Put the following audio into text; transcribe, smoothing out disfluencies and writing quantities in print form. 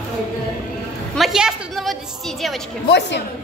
Макияж от 1 до 10, девочки. 8.